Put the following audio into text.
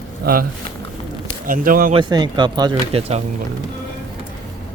아, 안정하고 있으니까 봐줄게, 작은 걸로.